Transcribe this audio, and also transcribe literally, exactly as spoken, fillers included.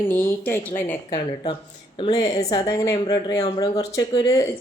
നീറ്റായിട്ടുള്ള നെക്കാണ് കേട്ടോ. നമ്മൾ സാധാ ഇങ്ങനെ എംബ്രോയ്ഡറി ആകുമ്പോഴും കുറച്ചൊക്കെ ഒരു.